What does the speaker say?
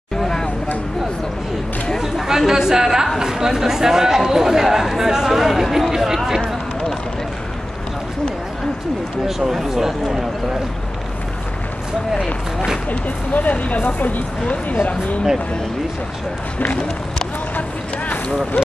Quando sarà, quando sarà ora. Ma sì. Ne sono due, una, tre. Il testimone arriva dopo gli sposi, veramente. Ecco, Elisa c'è. Allora.